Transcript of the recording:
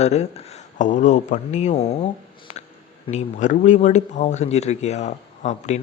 அவ்வளோ பண்ணியும் நீ மறுபடியும் மறுபடியும் பாவம் செஞ்சிட்ருக்கியா அப்படின்னு.